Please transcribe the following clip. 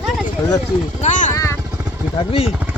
চলে যাচ্ছি। তুই থাকবি?